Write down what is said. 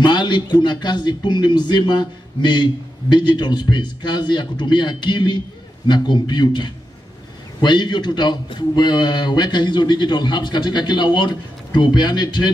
Mahali kuna kazi pumni mzima ni digital space, kazi ya kutumia akili na kompyuta. Kwa hivyo tutaweka hizo digital hubs katika kila ward, tupeane training.